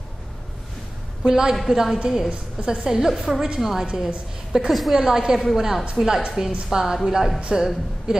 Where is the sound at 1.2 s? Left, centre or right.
Centre.